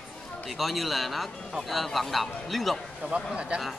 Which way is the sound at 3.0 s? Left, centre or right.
Centre.